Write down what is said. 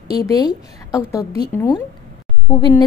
ايباي أو تطبيق نون. وبالنسبة.